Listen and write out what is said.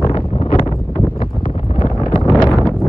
(no speech)